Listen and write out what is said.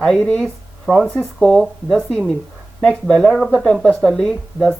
Iris, Francisco, the Seaman. Next, Ballad of the Tempest ಅಲ್ಲಿ the.